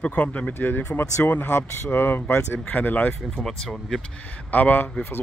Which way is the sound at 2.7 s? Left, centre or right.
Left.